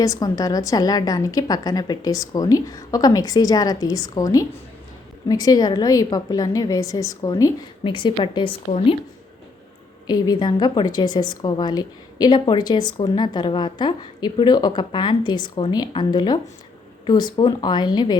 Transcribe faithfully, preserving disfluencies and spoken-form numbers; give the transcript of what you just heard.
చేసుకున్న తర్వాత చల్లారడానికి పక్కన పెట్టేసుకొని ఒక మిక్సీ జార తీసుకొని మిక్సీ జారలో ఈ పప్పులన్నీ వేసేసుకొని మిక్సీ పట్టేసుకొని ఈ విధంగా పొడి చేసేసుకోవాలి. ఇలా పొడి చేసుకున్న తర్వాత ఇప్పుడు ఒక ప్యాన్ తీసుకొని అందులో టూ స్పూన్ ఆయిల్ని వే.